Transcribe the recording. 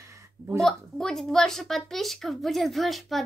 Будет больше подписчиков, будет больше.